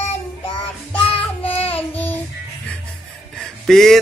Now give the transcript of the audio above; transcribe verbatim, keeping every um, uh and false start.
Pit.